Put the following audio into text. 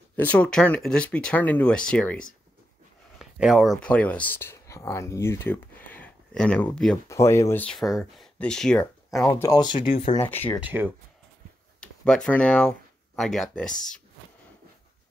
This will be turned into a series or a playlist on YouTube, and it will be a playlist for this year, and I'll also do for next year too. But for now, I got this.